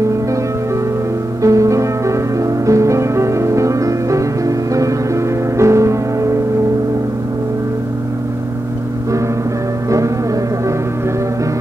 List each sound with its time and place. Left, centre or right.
1.4 s music: right
9.8 s music: right